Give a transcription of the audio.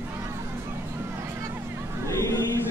Ladies